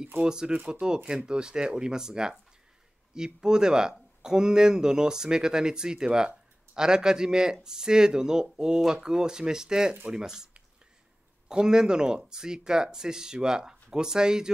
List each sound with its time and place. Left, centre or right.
0.2 s speech: centre
3.3 s speech: centre